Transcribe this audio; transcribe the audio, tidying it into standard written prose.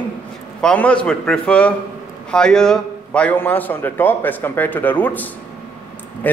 Farmers would prefer higher biomass on the top as compared to the roots.